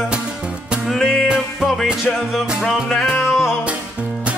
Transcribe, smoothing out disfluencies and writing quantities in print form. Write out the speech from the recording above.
Live for each other from now on.